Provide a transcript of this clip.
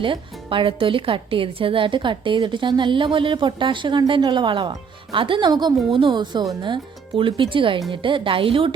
പഴത്തൊലി cut ചെയ്ത് ചെറുതായിട്ട് cut ചെയ്തിട്ട് ഞാൻ നല്ലപോലെ ഒരു പൊട്ടാഷ്യം കണ്ടന്റ് ഉള്ള വളമാണ്. അത് നമുക്ക് 3 ദിവസം ഒന്ന് പുളിപ്പിച്ച് കഴിഞ്ഞിട്ട് ഡൈല്യൂട്ട്.